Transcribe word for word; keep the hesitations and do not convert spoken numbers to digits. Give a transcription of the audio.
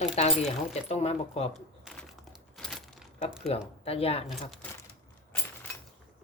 ต่างๆที่เราจะต้องมาประกอบ กับเครื่องตัดหญ้านะครับ